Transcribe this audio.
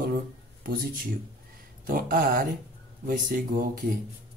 Valor positivo. Então, a área vai ser igual ao quê?